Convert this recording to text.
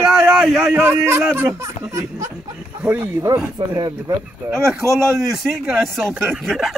Ja, jag gillar bröst. Kliver upp för helvete. Ja men kolla, det ser sånt.